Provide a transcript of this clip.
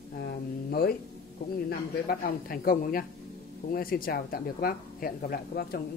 mới cũng như 5 cái bắt ong thành công không nhá. Cũng xin chào và tạm biệt các bác, hẹn gặp lại các bác trong những.